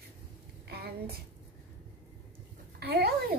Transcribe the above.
And I really